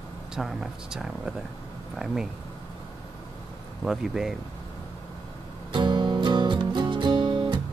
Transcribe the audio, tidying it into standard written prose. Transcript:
Time after time, rather, by me. Love you, babe.